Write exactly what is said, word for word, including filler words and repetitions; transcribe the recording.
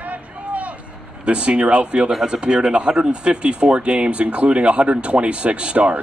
The senior outfielder has appeared in one hundred fifty-four games, including one hundred twenty-six starts.